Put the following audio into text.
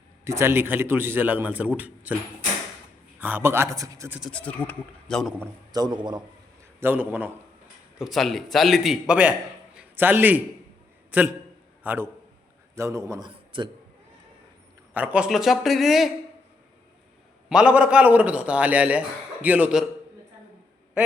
ती चालली खाली तुळशीच्या लग्नाला. चल उठ, चल. हां बघ आता, चल चल चल चल चल, उठ उठ. जाऊ नको म्हणा, जाऊ नको म्हणा, जाऊ नको म्हणा. तो चालली, चालली ती बाब्या चालली. चल आडो, जाऊ नको म्हणा, चल. अरे कसलं चॅप्टर रे, मला बरं काल ओरडत होता आल्या आल्या गेलो तर.